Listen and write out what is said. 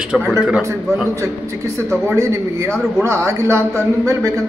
100% ಬಂದು ಚಿಕಿತ್ಸೆ ತಗೊಳ್ಳಿ. ನಿಮ್ಗೆ ಏನಾದರೂ ಗುಣ ಆಗಿಲ್ಲ ಅಂತ ಅಂದಮೇಲೆ ಬೇಕಂದ್ರೆ.